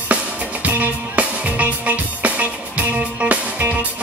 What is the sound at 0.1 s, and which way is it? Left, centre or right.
Music, right.